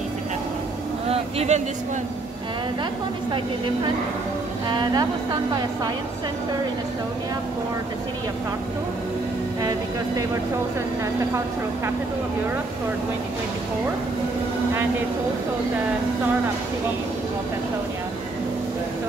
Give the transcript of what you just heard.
In that one. Even this one. That one is slightly different. That was done by a science center in Estonia for the city of Tartu, because they were chosen as the cultural capital of Europe for 2024. And it's also the startup city of Estonia. So